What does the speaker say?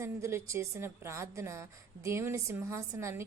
సన్నిధిలో చేసిన ప్రార్థన దేవుని సింహాసనాన్ని.